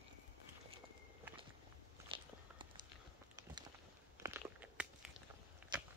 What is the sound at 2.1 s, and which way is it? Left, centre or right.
Biting, centre.